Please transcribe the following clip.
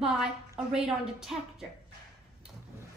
Buy a radon detector.